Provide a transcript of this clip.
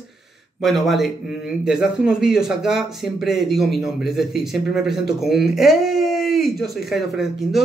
Bueno, vale, desde hace unos vídeos acá siempre digo mi nombre, es decir, siempre me presento con un ¡Hey! Yo soy Jairo Fernández Quindor.